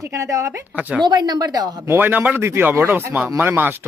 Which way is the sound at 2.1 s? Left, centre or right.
Right.